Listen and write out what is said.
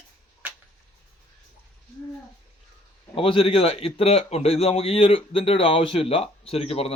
അപ്പോൾ ശരിക്കും ഇത്ര ഉണ്ട്. ഇത് നമുക്ക് ഈ ഒരു ഇതിന്റെ ഒരു ആവശ്യമില്ല ശരിക്കും പറഞ്ഞാൽ.